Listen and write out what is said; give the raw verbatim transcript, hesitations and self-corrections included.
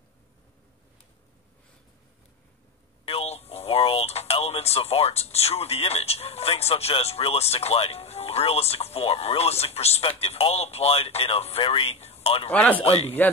Real world elements of art to the image. Things such as realistic lighting, realistic form, realistic perspective, all applied in a very unreal Oh, that's way. ugly. That